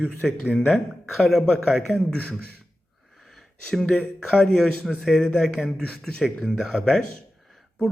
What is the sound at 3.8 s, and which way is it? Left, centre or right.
Speech, centre.